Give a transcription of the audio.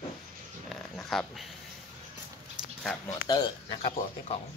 นะครับ ครับมอเตอร์นะครับผมเป็นของ